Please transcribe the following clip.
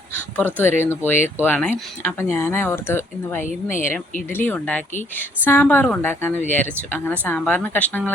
പുറത്ത് വരെ ഒന്ന് പോയേക്കുവാണേ. അപ്പം ഞാൻ ഓർത്ത് ഇന്ന് വൈകുന്നേരം ഇഡ്ഡലി ഉണ്ടാക്കി സാമ്പാറും ഉണ്ടാക്കാമെന്ന് വിചാരിച്ചു. അങ്ങനെ സാമ്പാറിന് കഷ്ണങ്ങൾ.